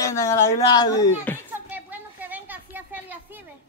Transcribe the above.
A la Gladys. Me ha dicho que es bueno que venga así a hacerle así, ve.